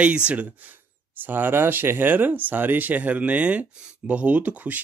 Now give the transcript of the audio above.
सारा शहर, सारे शहर ने बहुत खुशी।